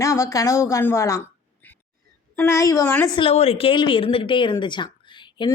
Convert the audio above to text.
அவள் கனவு காண்பாளாம். ஆனால் இவ மனசில் ஒரு கேள்வி இருந்துக்கிட்டே இருந்துச்சான். என்ன?